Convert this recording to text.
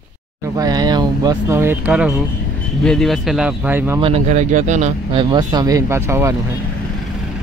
તો ભાઈ, અહીંયા હું બસનો વેઇટ કરું છું. 2 દિવસ પહેલાં ભાઈ મામાના ઘરે ગયો હતો ને, હવે બસમાં બેસીને પાછો આવવાનું છે.